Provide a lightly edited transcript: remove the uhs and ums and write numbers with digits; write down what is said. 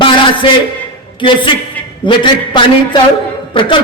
1200 cusec metric पाणीचा प्रकल्प.